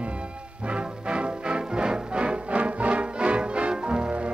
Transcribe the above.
(no speech)